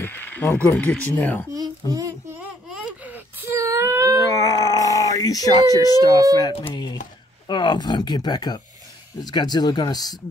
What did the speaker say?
I'm gonna get you now. Oh, you shot your stuff at me. Oh, I'm getting back up. Is Godzilla gonna